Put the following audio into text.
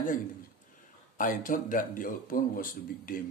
Aja gitu. I thought that the old pond was a big dam.